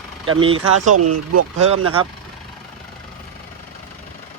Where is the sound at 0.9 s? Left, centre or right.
Right.